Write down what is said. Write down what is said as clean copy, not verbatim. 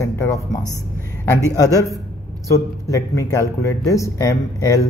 Center of mass. And the other, so let me calculate this, ML.